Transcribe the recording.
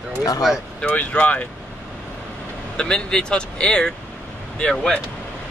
They're always wet. They're always dry. The minute they touch air, they are wet.